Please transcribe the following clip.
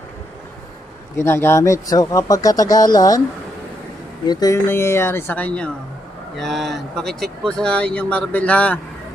Ginagamit. So kapag katagalan, ito yung nangyayari sa kanya. Oh. Yan. Pakicheck po sa inyong marble ha.